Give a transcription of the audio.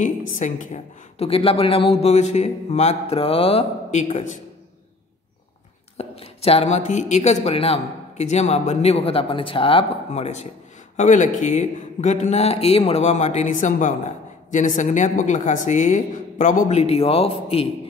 સંખ્યા. તો કેટલા પરિણામો ઉદ્ભવે છે? માત્ર એક જ. ચારમાંથી એક જ પરિણામ કે જેમાં બંને વખત આપણને છાપ મળે છે. હવે લખીએ ઘટના એ મળવા માટેની સંભાવના, જેને સંજ્ઞાત્મક લખાશે પ્રોબેબિલિટી ઓફ A.